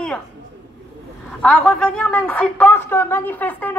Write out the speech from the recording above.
À revenir même s'ils pensent que manifester ne